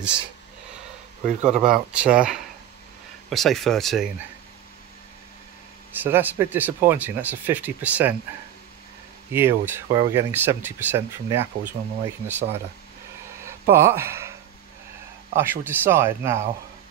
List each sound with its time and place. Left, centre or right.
1.2 s a man's voice: right
1.6 s speech: centre
6.0 s speech: centre
9.3 s speech: centre
13.5 s speech: centre
15.3 s speech: centre